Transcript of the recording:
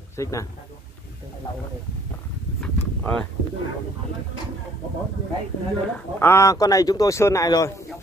Xích này. Rồi. À, con này chúng tôi sơn lại rồi.